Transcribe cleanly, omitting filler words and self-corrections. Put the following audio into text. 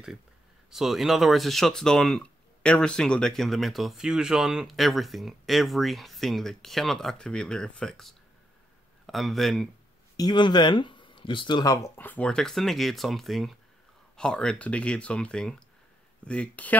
So in other words, it shuts down every single deck in the Metalfusion, everything. They cannot activate their effects. And then, even then, you still have Vortex to negate something, Hot Red to negate something. They